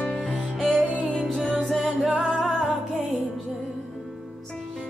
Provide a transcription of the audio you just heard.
Angels and archangels.